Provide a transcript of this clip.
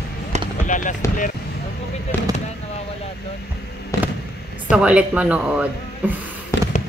Wala last player. Gusto ko ulit manood.